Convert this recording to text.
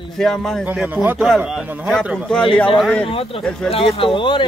Sea más puntual, sea puntual y ya va a ver el sueldito.